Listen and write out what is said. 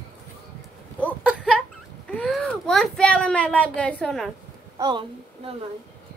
Oh. One fell in my lap, guys. Hold on. Oh, never mind.